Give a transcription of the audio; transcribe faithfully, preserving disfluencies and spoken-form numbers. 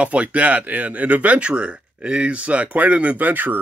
Stuff like that. And an adventurer. He's uh, quite an adventurer.